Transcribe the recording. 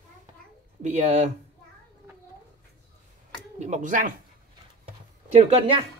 Bị mọc răng. Trên 1 cân nhá.